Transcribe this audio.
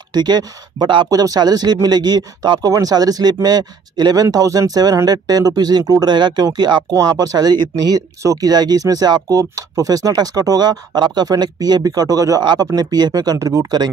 ठीक है। बट आपको जब सैलरी स्लिप मिलेगी तो आपको one salary slip में 11,710 रुपीज़ इंक्लूड रहेगा, क्योंकि आपको वहाँ पर सैलरी इतनी ही शो की जाएगी। इसमें से आपको professional tax cut होगा और आपका फ्रेंड एक पीएफ भी कट होगा जो आप अपने पीएफ में कंट्रीब्यूट करेंगे।